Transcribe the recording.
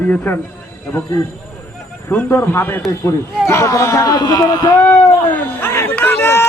দিয়েছেন এবং কি সুন্দরভাবে করি। ঢুকে পড়েছেন।